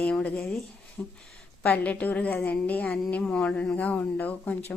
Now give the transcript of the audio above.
దేవుడి గది. పల్లెటూరు కదండి, అన్నీ మోడర్న్గా ఉండవు, కొంచెం.